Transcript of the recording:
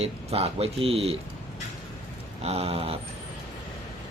ฝากไว้ที่